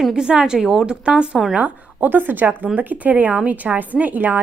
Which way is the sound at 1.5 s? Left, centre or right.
Right.